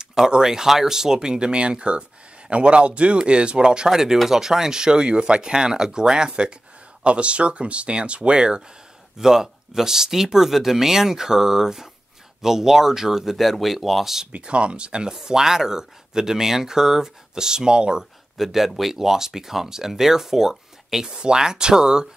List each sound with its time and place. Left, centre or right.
0.0 s a sound: centre
0.3 s speech: centre
9.2 s speech: centre
14.2 s speech: right
18.4 s speech: centre